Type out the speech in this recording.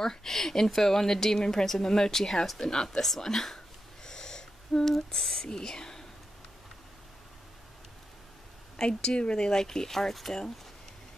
Info on the Demon Prince of Momochi House, but not this one. Let's see. I do really like the art though.